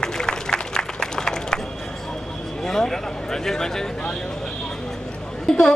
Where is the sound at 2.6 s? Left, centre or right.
Centre.